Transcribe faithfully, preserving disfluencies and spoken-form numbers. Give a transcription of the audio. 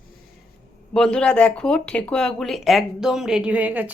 বন্ধুরা দেখো, ঠেকুয়াগুলি একদম রেডি হয়ে গেছে।